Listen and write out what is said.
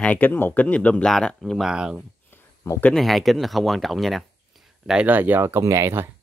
Hai kính, một kính gì lum la đó, nhưng mà một kính hay hai kính là không quan trọng nha nè. Đấy, đó là do công nghệ thôi.